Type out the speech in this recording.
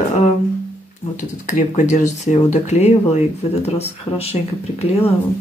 Вот этот крепко держится, я его доклеивала и в этот раз хорошенько приклеила.